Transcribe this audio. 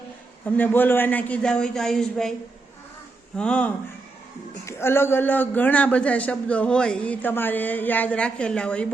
તમને બોલવાના કીધા હોય તો આયુષભાઈ? હા, અલગ અલગ ઘણા બધા શબ્દો હોય, એ તમારે યાદ રાખેલા હોય.